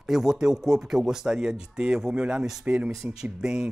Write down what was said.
Eu vou ter o corpo que eu gostaria de ter, eu vou me olhar no espelho, me sentir bem,